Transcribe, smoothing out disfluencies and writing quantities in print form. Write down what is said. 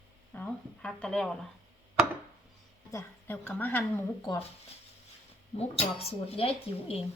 เอาผักก็แล้วล่ะ จ้ะแล้วก็มาหั่นหมูกรอบ หมูกรอบสูตรยายจิ๋วเอง